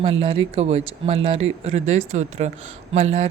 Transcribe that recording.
Malhari Kavach, Malhari हृदयस्तोत्र, Malhari.